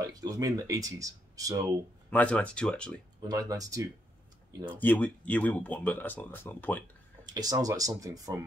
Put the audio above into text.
Like, it was made in the 80s, so 1992 actually. Or 1992, you know. Yeah, we were born, but that's not the point. It sounds like something from.